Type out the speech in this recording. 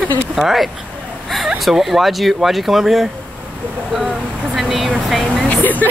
All right. So why'd you come over here? Because I knew you were famous.